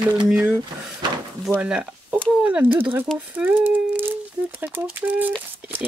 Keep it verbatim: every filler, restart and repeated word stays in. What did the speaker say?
Le mieux. Voilà. Oh, on a deux Dracaufeu. Deux Dracaufeu.